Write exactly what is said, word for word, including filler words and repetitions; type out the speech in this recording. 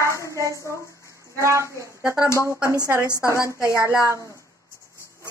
Akin guys, oh. Grabe. Tatrabaho kami sa restaurant kaya lang.